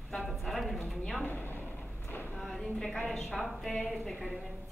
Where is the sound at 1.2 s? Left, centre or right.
Left.